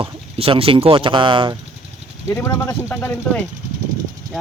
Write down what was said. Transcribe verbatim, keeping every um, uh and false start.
Isang singko, tsaka Pwede mo naman kasing tanggalin to eh.